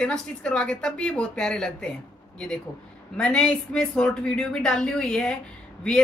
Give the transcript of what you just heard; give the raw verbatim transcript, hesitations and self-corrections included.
ना स्टिच करवा के तब भी ये बहुत प्यारे लगते हैं। ये देखो, मैंने इसमें शॉर्ट वीडियो भी डाली हुई है। वी।